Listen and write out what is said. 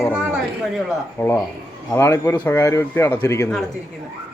നാളായിട്ട് വഴിയുള്ളതാണ്. ഉള്ളതാണ്. അതാണിപ്പോൾ ഒരു സ്വകാര്യ വ്യക്തി അടച്ചിരിക്കുന്നത്. അടച്ചിരിക്കുന്നത്.